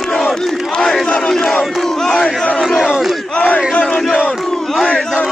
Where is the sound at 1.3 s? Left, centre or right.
Centre.